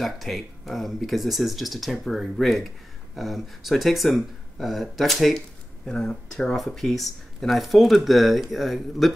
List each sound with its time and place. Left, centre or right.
0.0 s speech: centre